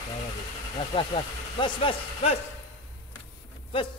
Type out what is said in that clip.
बस, बस, बस। बस, बस, बस। बस।